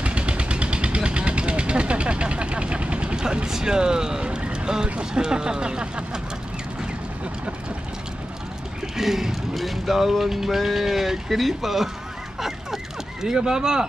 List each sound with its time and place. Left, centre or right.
0.0 s vehicle: right
3.5 s speech: centre
5.2 s speech: centre
8.9 s vehicle: centre
12.4 s a sound: centre